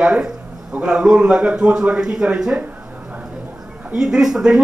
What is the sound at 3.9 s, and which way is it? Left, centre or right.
Speech, centre.